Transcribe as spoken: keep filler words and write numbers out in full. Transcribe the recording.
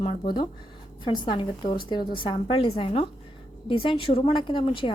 ಮಾಡ್ಬೋದು. ಫ್ರೆಂಡ್ಸ್, ನಾನಿವತ್ತು ತೋರಿಸ್ತಿರೋದು sample design. Design ಶುರು ಮಾಡೋಕ್ಕಿಂತ ಮುಂಚೆ.